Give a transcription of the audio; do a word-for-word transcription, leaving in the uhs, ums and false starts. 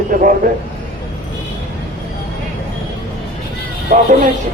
দিতে পারবে। প্রাথমিক।